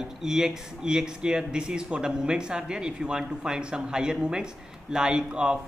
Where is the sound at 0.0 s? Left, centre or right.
Centre.